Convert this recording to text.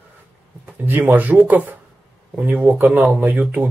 Дима Жуков. У него канал на YouTube.